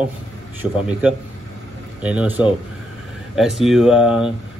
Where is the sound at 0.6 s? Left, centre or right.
Centre.